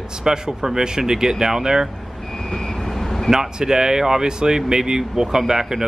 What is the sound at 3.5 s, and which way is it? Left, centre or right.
Speech, right.